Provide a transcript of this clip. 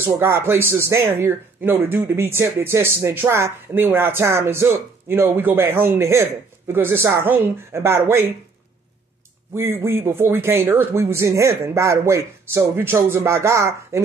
What God placed us down here, you know, to do, to be tempted, tested, and tried. And then when our time is up, you know, we go back home to heaven because it's our home. And by the way, we before we came to earth, we was in heaven, by the way. So if you're chosen by God, that